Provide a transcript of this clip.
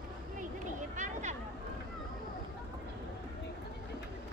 근데 얘 빠르다며.